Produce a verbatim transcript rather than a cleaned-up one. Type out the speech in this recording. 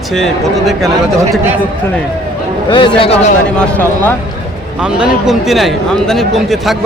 কত দিয়ে কেনা বেচা হচ্ছে কি তথ্য নেই। আমদানি মাশাআল্লাহ, আমদানির কমতি নাই, আমদানির কমতি থাকবে।